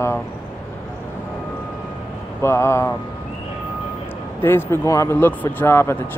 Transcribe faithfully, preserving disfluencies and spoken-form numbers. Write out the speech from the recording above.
Um, but um, things been going. I've been looking for job after